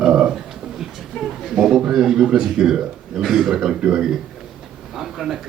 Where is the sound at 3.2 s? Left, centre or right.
Centre.